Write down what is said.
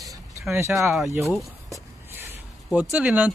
看一下油，我这里呢。